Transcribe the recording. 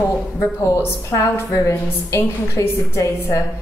Reports, ploughed ruins, inconclusive data,